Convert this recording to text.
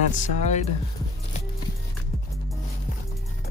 That side.